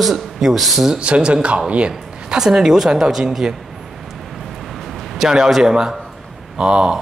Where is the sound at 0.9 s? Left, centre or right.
Right.